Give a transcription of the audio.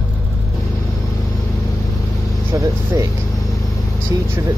Trevithick. T. Trivet.